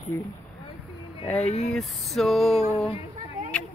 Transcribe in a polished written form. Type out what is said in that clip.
É isso.